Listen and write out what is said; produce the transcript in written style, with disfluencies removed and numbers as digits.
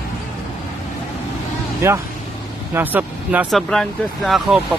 Yeah. Nasa branches na ako.